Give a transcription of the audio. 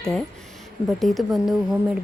But ಇದು ಬಂದು home made.